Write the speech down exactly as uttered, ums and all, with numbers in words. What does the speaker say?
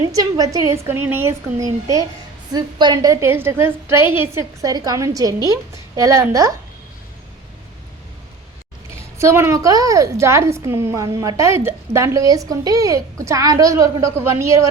కొంచెం పచ్చడి వేసుకొని నెయ్యి వేసుకుని తింటే సూపర్ ఉంటుంది టేస్ట్. ఒకసారి ట్రై చేసి ఒకసారి కామెంట్ చేయండి ఎలా ఉందో. సో మనం ఒక జార్ తీసుకున్నాం అనమాట. దాంట్లో వేసుకుంటే చాలా రోజుల వరకు, ఒక వన్ ఇయర్.